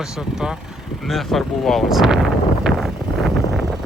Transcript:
Та не фарбувалася.